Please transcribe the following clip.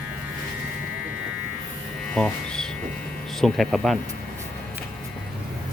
พอ ส่งแขกกลับบ้าน